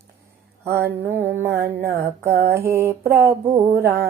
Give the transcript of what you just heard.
હનુમાન કહે પ્રભુ રામ.